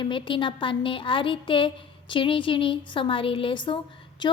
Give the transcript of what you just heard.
મેથીના પાનને આ રીતે ઝીણી ઝીણી સમારી લેશું. જો.